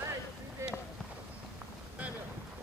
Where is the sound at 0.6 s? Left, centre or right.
Right.